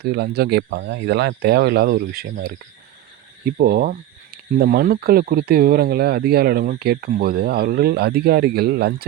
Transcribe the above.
லஞ்சம் கேட்பாங்க. இதெல்லாம் தேவையில்லாத ஒரு விஷயமா இருக்குது. இப்போது இந்த மனுக்களை குறித்த விவரங்களை அதிகாரிகளிடமும் கேட்கும்போது அவர்கள் அதிகாரிகள் லஞ்சம்.